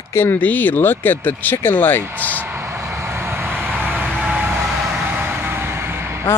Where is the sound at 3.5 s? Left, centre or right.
Centre.